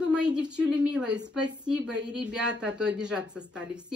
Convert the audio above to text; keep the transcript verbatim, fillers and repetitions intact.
Мои девчули милые, спасибо. И ребята, а то обижаться стали. Все.